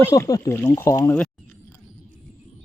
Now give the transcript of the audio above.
โดดลงคลองเลยเว้ย